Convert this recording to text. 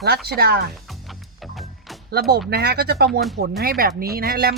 รัชดา ระบบนะฮะก็จะประมวลผลให้แบบนี้นะฮะแรม